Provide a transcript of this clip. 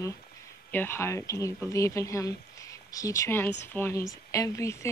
Your heart and you believe in him, he transforms everything.